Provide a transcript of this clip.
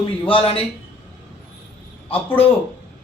ఇవ్వాలని అప్పుడు.